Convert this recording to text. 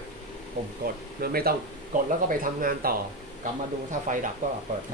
ปุ่มกดไม่ต้องกดแล้วก็ไปทำงานต่อกลับมาดูถ้าไฟดับก็เปิด